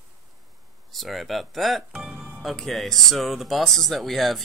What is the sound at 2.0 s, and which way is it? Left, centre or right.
Music, centre.